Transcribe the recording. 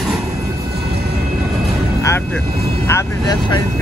After this train's